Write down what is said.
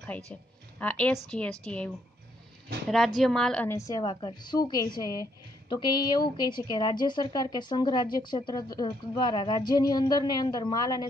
લખાય છે. આ SGST આવ્યું, રાજ્ય માલ અને સેવા કર. શું કહે છે એ? તો કે એ એવું કહે છે કે રાજ્ય સરકાર કે સંઘ રાજ્ય ક્ષેત્ર દ્વારા રાજ્યની અંદર ને અંદર માલ અને